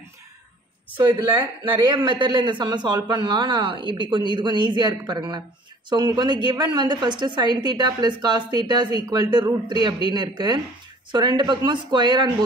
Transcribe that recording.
So இதில் நிறைய மெத்தடில் இந்த சம்மை சால்வ் பண்ணலாம். நான் இப்படி கொஞ்சம் இது கொஞ்சம் ஈஸியாக இருக்குது பாருங்களேன். ஸோ உங்களுக்கு வந்து கிவன் வந்து first sine theta plus cos theta is equal to root 3 அப்படின்னு இருக்குது. ஸோ ரெண்டு பக்கமும் ஸ்கொயர் ஆன்.